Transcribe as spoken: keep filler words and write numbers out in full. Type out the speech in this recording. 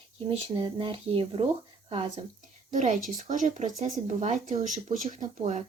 хімічної енергії в рух газу. До речі, схожий процес відбувається у шипучих напоях.